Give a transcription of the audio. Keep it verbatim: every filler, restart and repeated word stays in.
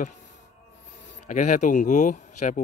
Akhirnya saya tunggu, saya.